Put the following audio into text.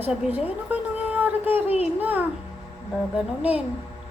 Sabihin sa'yo, ano kayo nangyayari kay Rina? Gaganunin.